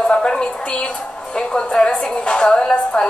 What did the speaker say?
Va a permitir encontrar el significado de las palabras.